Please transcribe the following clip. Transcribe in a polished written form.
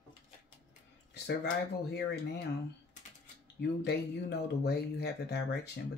Survival here and now. You know the way, you have the direction, but